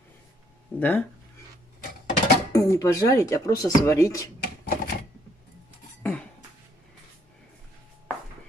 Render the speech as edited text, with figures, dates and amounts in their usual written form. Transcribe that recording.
Да? Не пожарить, а просто сварить.